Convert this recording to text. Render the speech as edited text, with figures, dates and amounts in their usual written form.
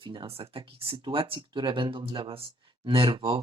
Finansach, takich sytuacji, które będą dla Was nerwowe.